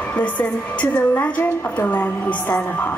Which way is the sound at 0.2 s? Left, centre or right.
Centre.